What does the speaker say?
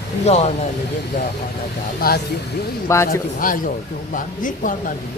Cái giò này là hiện giờ họ đã trả 3,5 triệu, 3 triệu 2 rồi, tôi không bán, dứt khoát 3,5 triệu.